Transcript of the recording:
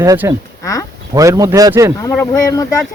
আছেন? হ্যাঁ। ভয়ের মধ্যে আছেন? আমরা ভয়ের মধ্যে আছি।